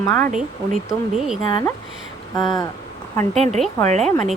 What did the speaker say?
ಮಾಡಿ ಉಡಿ ತುಂಬಿ ಈಗ ನಾನು ಹೊಂಟೇನಿ ರೀ ಹೊಳ್ಳೆ ಮನೆ.